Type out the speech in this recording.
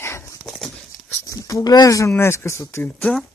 Поглеждам днеска сутринта.